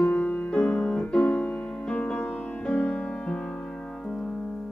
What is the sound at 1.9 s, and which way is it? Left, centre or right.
Music, left.